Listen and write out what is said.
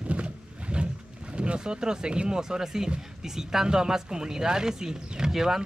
Nosotros seguimos ahora sí visitando a más comunidades y llevando.